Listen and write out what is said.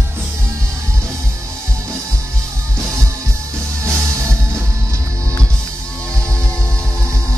(no speech)